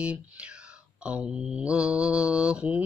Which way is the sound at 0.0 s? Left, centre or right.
Right.